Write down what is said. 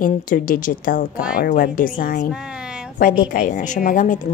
Into digital ka or web design, pwede kayo na siya magamit.